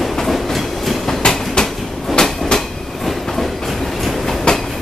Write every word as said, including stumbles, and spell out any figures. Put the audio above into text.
(no speech)